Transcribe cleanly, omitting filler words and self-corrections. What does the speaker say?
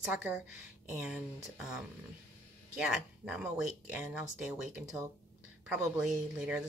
Soccer, and yeah, now I'm awake, and I'll stay awake until probably later.